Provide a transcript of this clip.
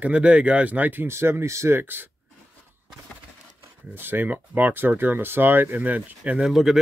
In the day, guys, 1976. Same box art there on the side, and then look at